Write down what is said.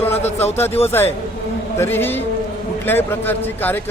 आंदोलनाचा चौथा दिवस आहे, तरीही कुठल्याही प्रकारची कार्यकर्ते.